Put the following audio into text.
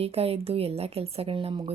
ಬೇಗ ಎದ್ದು ಎಲ್ಲ ಕೆಲಸಗಳನ್ನ.